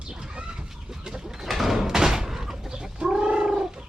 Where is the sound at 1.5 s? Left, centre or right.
Centre.